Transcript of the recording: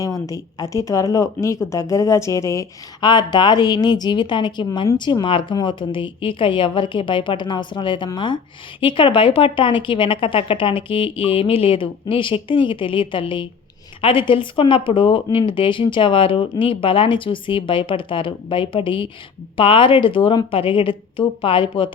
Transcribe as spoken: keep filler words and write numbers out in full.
ఉంది. అతి త్వరలో నీకు దగ్గరగా చేరే ఆ దారి నీ జీవితానికి మంచి మార్గం అవుతుంది. ఇక ఎవ్వరికీ భయపడనవసరం లేదమ్మా. ఇక్కడ భయపడటానికి, వెనక తగ్గటానికి ఏమీ లేదు. నీ శక్తి నీకు తెలియదు తల్లి. అది తెలుసుకున్నప్పుడు నిన్ను ద్వేషించేవారు నీ బలాన్ని చూసి భయపడతారు. భయపడి పారెడు దూరం పరిగెడుతూ పారిపోతారు.